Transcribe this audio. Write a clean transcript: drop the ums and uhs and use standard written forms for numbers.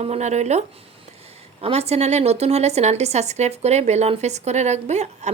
রইল। আমার চ্যানেলে নতুন হলে চ্যানেলটি সাবস্ক্রাইব করে bell on face করে রাখবে।